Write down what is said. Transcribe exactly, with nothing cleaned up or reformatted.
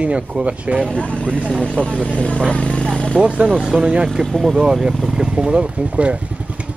Ancora acerbi, piccolissimi, non so cosa ce ne fanno. Forse non sono neanche pomodori, eh, perché il pomodoro comunque.